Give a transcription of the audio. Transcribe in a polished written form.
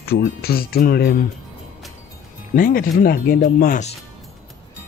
Tuzitunulemu, naye nga tetunagenda mu maaso.